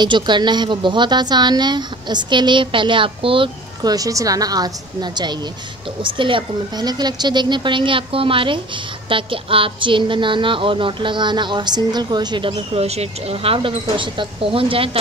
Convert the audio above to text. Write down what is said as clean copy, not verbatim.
जो करना है वो बहुत आसान है। इसके लिए पहले आपको क्रोशे चलाना आना चाहिए, तो उसके लिए आपको मैं पहले के लेक्चर देखने पड़ेंगे आपको हमारे, ताकि आप चेन बनाना और नॉट लगाना और single crochet, double crochet, half double crochet तक पहुंच जाएं।